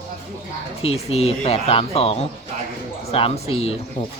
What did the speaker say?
TC 832346